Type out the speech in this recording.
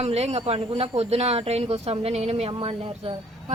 ఇంకా పండుకున్న పొద్దున ట్రైన్కి వస్తాంలే నేను మీ అమ్మ అన్నారు సార్.